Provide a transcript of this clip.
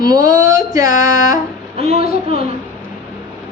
মোচা। আমি মোচা খাবো না।